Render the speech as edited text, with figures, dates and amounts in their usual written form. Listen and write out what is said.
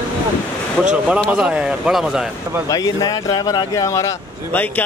खुश रहो, बड़ा मज़ा आया यार, बड़ा मज़ा आया। भाई ये नया ड्राइवर आ गया हमारा। भाई क्या।